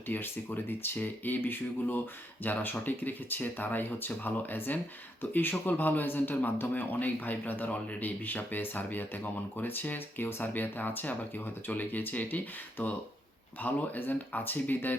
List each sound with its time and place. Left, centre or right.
0.1 s speech: left
13.6 s speech: left